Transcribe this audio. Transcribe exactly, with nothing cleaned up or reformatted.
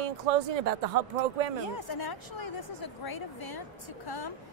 In closing about the Hub program? Yes, and actually this is a great event to come.